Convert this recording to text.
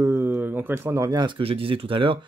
Encore une fois, on en revient à ce que je disais tout à l'heure.